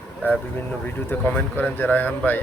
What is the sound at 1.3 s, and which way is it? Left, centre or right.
A man's voice, left.